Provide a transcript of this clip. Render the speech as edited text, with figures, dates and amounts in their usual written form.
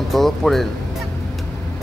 Todo por el.